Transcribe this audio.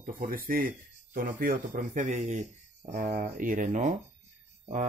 Το φορτιστή τον οποίο το προμηθεύει η Renault.